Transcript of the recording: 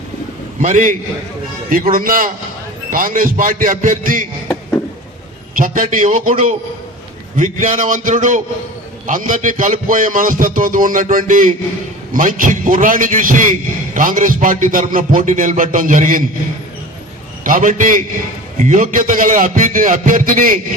మరి ఇక్కడున్న కాంగ్రెస్ పార్టీ అభ్యర్థి చక్కటి యువకుడు, విజ్ఞానవంతుడు, అందరినీ కలుపుకోయే మనస్తత్వంతో ఉన్నటువంటి మంచి కుర్రాన్ని చూసి కాంగ్రెస్ పార్టీ తరఫున పోటీ నిలబెట్టడం జరిగింది. కాబట్టి యోగ్యత గల అభ్యర్థిని.